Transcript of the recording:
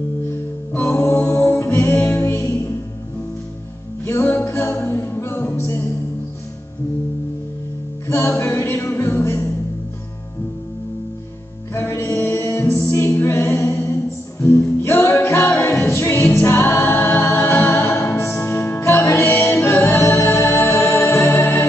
Oh, Mary, you're covered in roses, covered in ruins, covered in secrets. You're covered in treetops, covered in birds.